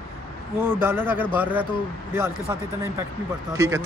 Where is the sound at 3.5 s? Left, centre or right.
Centre.